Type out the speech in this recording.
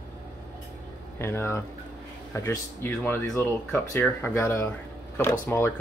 And I just use one of these little cups here. I've got a couple smaller